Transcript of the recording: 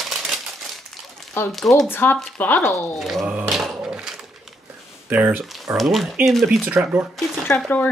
A gold-topped bottle. Whoa. There's our other one in the pizza trapdoor. Pizza trapdoor.